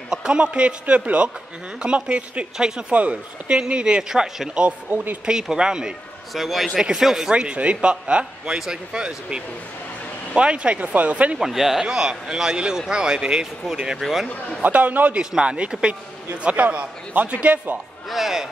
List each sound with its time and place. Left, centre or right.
0.1 s speech: centre
2.5 s a man's voice: centre
2.9 s a man's voice: right; by 4.5 s centre
4.9 s speech: right
5.2 s a man's voice: centre
6.3 s a man's voice: centre
7.3 s a man's voice: right
11.3 s a man's voice: centre
14.6 s speech: right
18.1 s a man's voice: centre